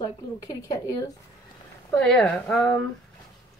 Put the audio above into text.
Like little kitty cat ears. But yeah,